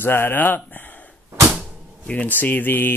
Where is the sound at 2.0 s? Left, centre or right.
Left.